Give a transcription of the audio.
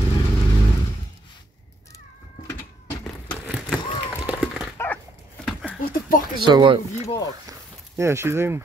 What the fuck is wrong with your gearbox? Yeah, she's in.